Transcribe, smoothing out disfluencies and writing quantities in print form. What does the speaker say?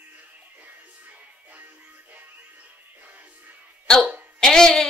Oh, hey!